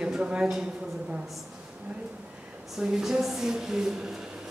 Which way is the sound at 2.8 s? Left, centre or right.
Centre.